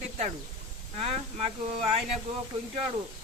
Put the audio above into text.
ఇస్తాడు. మాకు ఆయనకు కుంటోడు.